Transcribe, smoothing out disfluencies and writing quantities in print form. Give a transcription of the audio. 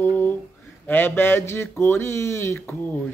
É de Corico.